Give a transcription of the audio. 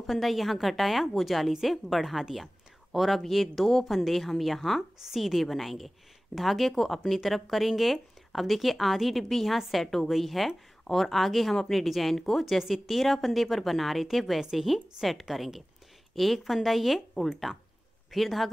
फंदा यहाँ घटाया, वो जाली से बढ़ा दिया। और अब ये दो फंदे हम यहाँ सीधे बनाएंगे। धागे को अपनी तरफ करेंगे। अब देखिए आधी डिब्बी यहाँ सेट हो गई है और आगे हम अपने डिजाइन को जैसे 13 फंदे पर बना रहे थे वैसे ही सेट करेंगे। एक फंदा ये उल्टा, फिर धागा।